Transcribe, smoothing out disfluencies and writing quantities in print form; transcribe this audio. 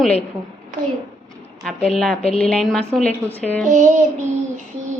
લખ્યું? કયું? આ પહેલી લાઈનમાં શું લખ્યું છે? A B C.